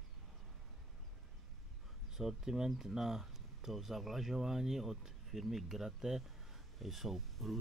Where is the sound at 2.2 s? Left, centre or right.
Centre.